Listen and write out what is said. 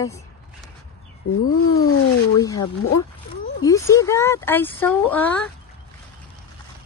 Ooh, we have more. You see that? I saw a.